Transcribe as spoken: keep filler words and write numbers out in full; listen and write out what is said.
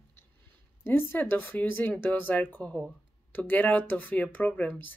Instead of using those alcohol to get out of your problems.